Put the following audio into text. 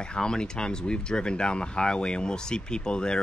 How many times we've driven down the highway and we'll see people that